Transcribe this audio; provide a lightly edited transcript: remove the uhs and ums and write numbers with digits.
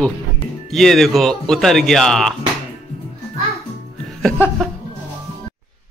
ये देखो उतर गया।